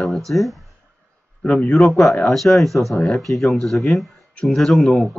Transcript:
그랬지? 그럼 유럽과 아시아에 있어서의 비경제적인 중세적 농업과